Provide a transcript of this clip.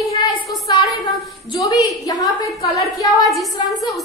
है, इसको सारे रंग जो भी यहाँ पे कलर किया हुआ जिस रंग से।